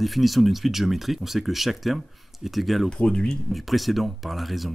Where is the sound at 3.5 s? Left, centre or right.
Centre.